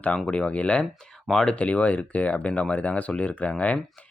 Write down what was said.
தாங்கக்கூடிய வகையில் மாடு தெளிவாக இருக்குது அப்படின்ற மாதிரி தாங்க சொல்லியிருக்கிறாங்க.